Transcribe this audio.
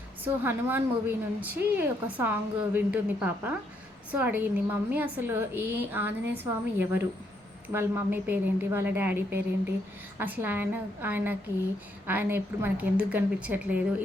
So Hanuman movie నుంచి ఒక song వింటుంది పాప. సో అడిగింది, మమ్మీ అసలు ఈ ఆంజనేయ స్వామి ఎవరు, వాళ్ళ మమ్మీ పేరేంటి, వాళ్ళ డాడీ పేరేంటి, అసలు ఆయన ఎప్పుడు మనకి ఎందుకు కనిపించట్లేదు.